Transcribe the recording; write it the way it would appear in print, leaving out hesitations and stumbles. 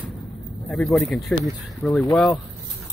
Everybody contributes really well.